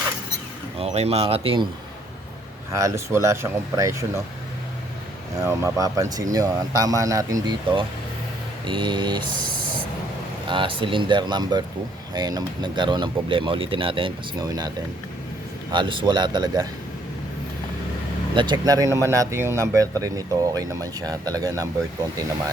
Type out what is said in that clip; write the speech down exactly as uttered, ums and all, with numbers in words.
Okay mga ka-team, halos wala siyang compression, no? Uh, mapapansin nyo, ang tama natin dito is uh, cylinder number two. Ayan, nagkaroon ng problema. Ulitin natin, pasingawin natin. Halos wala talaga. Na-check na rin naman natin yung number three nito. Okay naman siya. Talaga number two ang tinamaan.